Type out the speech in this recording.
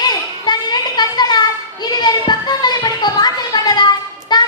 தன் இரண்டு கண்களால் இருவேறு பக்கங்களை படிக்கும் ஆற்றல் கொண்டவர். தான்.